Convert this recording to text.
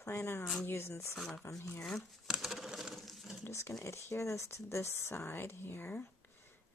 Planning on using some of them here. I'm just going to adhere this to this side here.